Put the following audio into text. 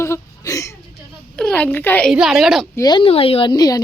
రంగు ఇది అడగడం ఏంది మా ఇవన్నీ అని.